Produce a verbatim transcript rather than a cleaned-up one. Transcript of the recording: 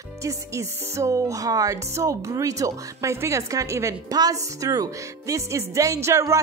This is so hard, so brittle. My fingers can't even pass through. This is dangerous.